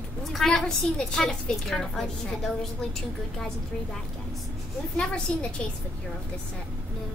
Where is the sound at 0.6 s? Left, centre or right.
Centre.